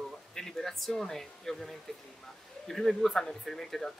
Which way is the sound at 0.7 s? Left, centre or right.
Centre.